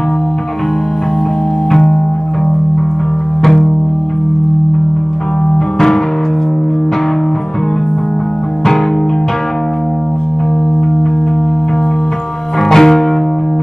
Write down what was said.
(no speech)